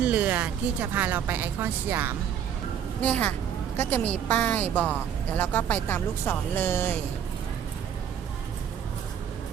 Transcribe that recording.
เรือที่จะพาเราไปไอคอนสยาม เนี่ยค่ะ ก็จะมีป้ายบอก เดี๋ยวเราก็ไปตามลูกศรเลย